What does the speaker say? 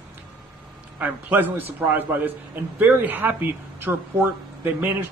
I'm pleasantly surprised by this and very happy to report they managed